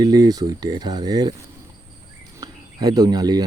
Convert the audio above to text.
4ဆိုပြီးတည်ထားတယ်တဲ့။အဲ3 4။